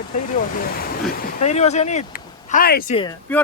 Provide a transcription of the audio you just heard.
થઈ રહ્યો છે, થઈ રહ્યો છે નહીં, થાય છે પ્યોર.